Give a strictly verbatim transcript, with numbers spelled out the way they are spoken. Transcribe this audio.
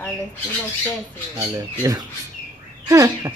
Al estilo Ceci. Al estilo.